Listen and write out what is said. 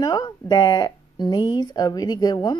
That needs a really good woman.